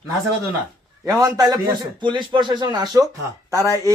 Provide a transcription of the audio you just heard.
না, হাসা কথা না। এখন তাহলে ঠিক আছে। পুলিশ প্রশাসন আসুক, হ্যাঁ। তারা।